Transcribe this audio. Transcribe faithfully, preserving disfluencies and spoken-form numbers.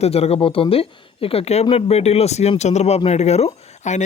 జరగబోతోంది. ఇక కేబినెట్ భేటీలో సీఎం చంద్రబాబు నాయుడు గారు ఆయన.